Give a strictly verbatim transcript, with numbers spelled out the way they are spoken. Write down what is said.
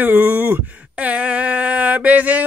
Everything.